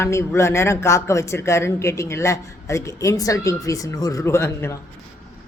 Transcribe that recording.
இவ்வளோ நேரம் காக்க வச்சுருக்காருன்னு கேட்டிங்கல்ல, அதுக்கு இன்சல்ட்டிங் ஃபீஸ் 100 ரூபாங்கிறான்.